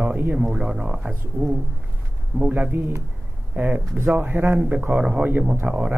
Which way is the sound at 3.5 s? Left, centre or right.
Right.